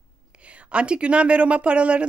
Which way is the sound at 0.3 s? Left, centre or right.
Right.